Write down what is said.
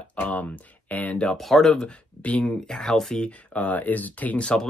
And part of being healthy is taking supplements.